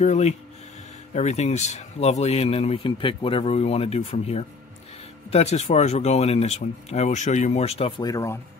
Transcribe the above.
Securely. Everything's lovely, and then we can pick whatever we want to do from here. But that's as far as we're going in this one. I will show you more stuff later on.